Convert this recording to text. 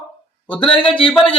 వద్దులేదుగా ఈ పని.